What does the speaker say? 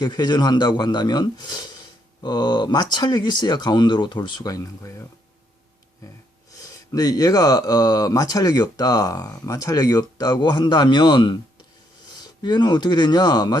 회전한다고 한다면 마찰력이 있어야 가운데로 돌 수가 있는 거예요. 예. 근데 얘가 마찰력이 없다. 마찰력이 없다고 한다면 얘는 어떻게 되냐?